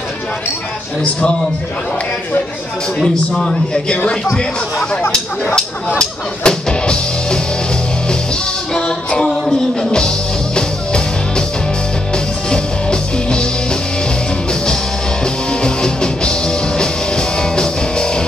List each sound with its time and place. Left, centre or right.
3.0 s music: centre
3.7 s speech: left
8.7 s music: centre
12.4 s music: left
15.5 s music: left